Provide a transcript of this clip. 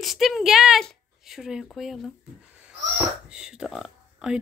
İçtim gel. Şuraya koyalım. Şurada. Ay.